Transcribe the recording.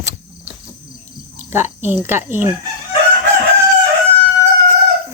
Kain, kain.